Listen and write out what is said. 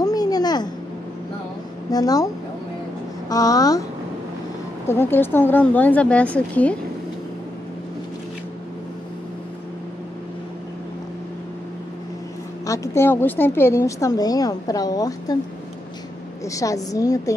O mini, né? Não. Não é não? É o médio. Ah, tô vendo que eles estão grandões a beça aqui. Aqui tem alguns temperinhos também, ó, pra horta. Chazinho, tem.